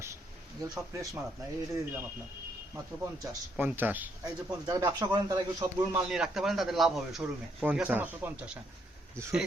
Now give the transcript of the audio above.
এগুলো সব ফ্রেশ মাল আপনার। এটা দিয়ে দিলাম আপনার মাত্র 50। 50। এই যে যারা ব্যবসা করেন তারা এগুলো সবগুলো মাল নিয়ে রাখতে পারেন, তাদের লাভ হবে শোরুমে। ঠিক আছে, মাত্র 50। হ্যাঁ।